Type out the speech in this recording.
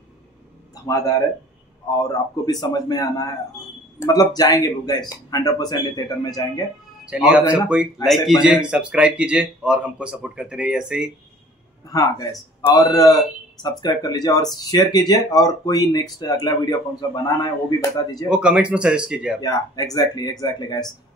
धमाधार है और आपको भी समझ में आना है, मतलब जाएंगे लोग गाइस, 100% थिएटर में जाएंगे। चलिए आप सब कोई लाइक कीजिए, सब्सक्राइब कीजिए और हमको सपोर्ट करते रहिए ऐसे ही। हाँ गाइस, और सब्सक्राइब कर लीजिए और शेयर कीजिए, और कोई नेक्स्ट अगला वीडियो कौन सा बनाना है वो भी बता दीजिए, वो कमेंट्स में सजेस्ट कीजिए आप। या exactly guys.